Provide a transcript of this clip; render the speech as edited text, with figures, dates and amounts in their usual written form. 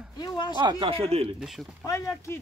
Eu acho que a caixa dele. Deixa eu... Olha aqui.